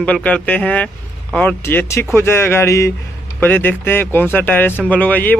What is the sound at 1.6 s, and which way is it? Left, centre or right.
Speech, left.